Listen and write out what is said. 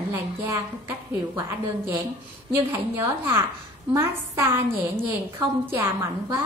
Làn da một cách hiệu quả đơn giản. Nhưng hãy nhớ là massage nhẹ nhàng, không chà mạnh quá.